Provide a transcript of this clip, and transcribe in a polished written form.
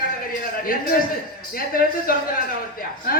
தெரியலடா. நேத்துல இருந்து திறந்துறான்டா ஒருத்தியா.